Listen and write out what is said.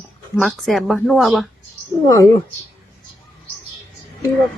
หมักแซ่บบ่นัวบ่ นัวอยู่ นี่ว่า